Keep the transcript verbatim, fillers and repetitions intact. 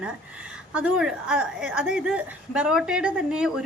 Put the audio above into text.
അത് അതായത് ബെറോട്ടയുടെ തന്നെ ഒരു.